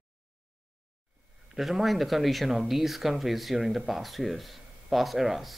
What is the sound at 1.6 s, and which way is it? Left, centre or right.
Speech, centre.